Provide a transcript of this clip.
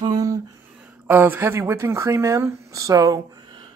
Of heavy whipping cream in. So